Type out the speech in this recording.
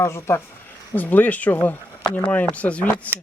Кажу так, з ближчого знімаємося звідси.